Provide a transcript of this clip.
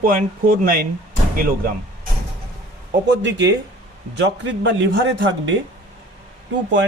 0.49 kilogram. অপরদিকে যকৃৎ বা লিভারে থাকবে 2.